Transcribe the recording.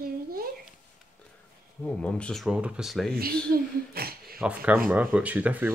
Oh, Mum's just rolled up her sleeves. Off camera, but she definitely